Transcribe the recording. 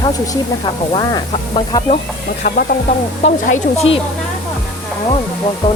ช่าชูชีพนะคะเพราะว่าบังคับเนาะบังคับว่าต้องใช้ชูชีพ อ๋อวางโต๊ะ